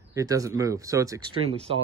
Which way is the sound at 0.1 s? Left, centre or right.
Centre.